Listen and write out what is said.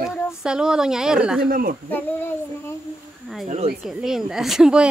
Saludos, doña Erla. Mi amor. Saludos, doña Erla. Ay, qué lindas. Bueno.